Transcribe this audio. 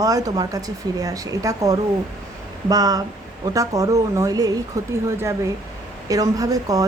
তোমার কাছে ফিরে আসে। এটা করো বা ওটা করো, নইলে এই ক্ষতি হয়ে যাবে, এরমভাবে।